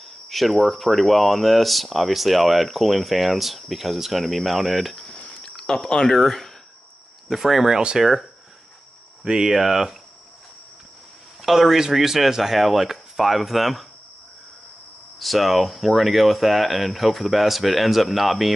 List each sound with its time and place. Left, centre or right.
0.0 s speech: centre
5.4 s a sound: centre
5.9 s speech: centre
6.1 s speech: centre
9.2 s cricket: centre
11.4 s speech: centre
15.1 s speech: centre